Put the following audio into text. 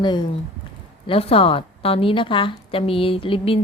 หนึ่ง แล้วสอดตอนนี้นะคะ จะมีริบบิ้น